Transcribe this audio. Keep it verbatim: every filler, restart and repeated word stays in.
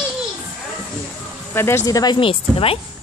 Подожди, давай вместе, давай.